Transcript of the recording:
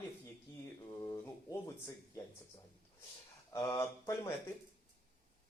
Які, ну, ови — це яйця взагалі. Пальмети.